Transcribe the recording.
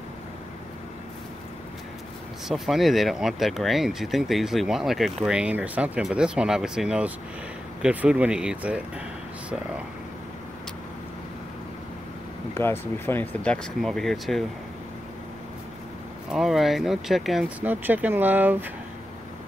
It's so funny they don't want the grains. You think they usually want like a grain or something, but this one obviously knows good food when he eats it. So, oh God, it's gonna be funny if the ducks come over here too. All right, no chickens, no chicken love.